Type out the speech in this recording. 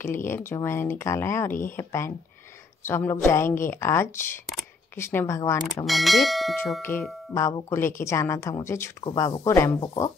के लिए जो मैंने निकाला है, और ये है पैंट। तो हम लोग जाएंगे आज कृष्ण भगवान का मंदिर, जो कि बाबू को लेके जाना था मुझे, छुटकू बाबू को, रैम्बो को।